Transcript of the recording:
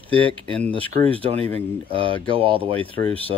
Thick, and the screws don't even go all the way through. So.